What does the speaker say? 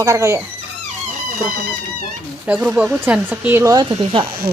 Bakar kayak kerupuk. Lah kerupukku jan sekilo dadi sak.